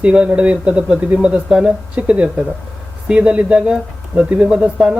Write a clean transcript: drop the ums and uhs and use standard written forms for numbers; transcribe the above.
ಸಿಗಳ ನಡುವೆ ಇರ್ತದ, ಪ್ರತಿಬಿಂಬದ ಸ್ಥಾನ ಚಿಕ್ಕದಿರ್ತದ. ಸಿದಲ್ಲಿದ್ದಾಗ ಪ್ರತಿಬಿಂಬದ ಸ್ಥಾನ.